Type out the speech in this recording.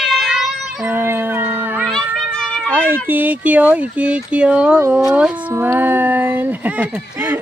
Ah, iki iki oh, iki iki oh, oh, smile.